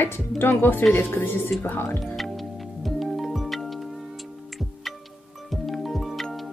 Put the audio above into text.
Don't go through this because this is super hard.